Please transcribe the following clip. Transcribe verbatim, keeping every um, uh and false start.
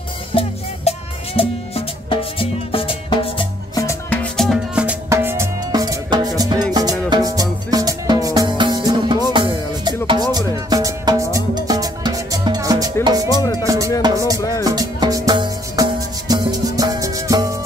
Ahí está el Catín comiéndose un pancito, al estilo pobre, al estilo pobre. ¿Ah? Al estilo pobre está comiendo el hombre. Eh.